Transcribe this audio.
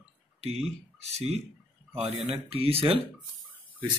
TCR यानी T cell.